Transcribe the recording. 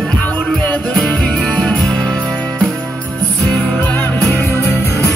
I would rather be sitting right here with you.